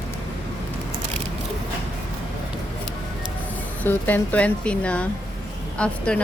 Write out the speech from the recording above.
So, 10:20 na. After.